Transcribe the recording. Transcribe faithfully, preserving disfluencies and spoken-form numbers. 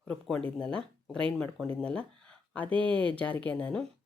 ರುಬ್ಕೊಂಡಿದ್ನಲ್ಲ, grind ಮಾಡ್ಕೊಂಡಿದ್ನಲ್ಲ, ಅದೇ ಜಾರಿಗೆ ನಾನು.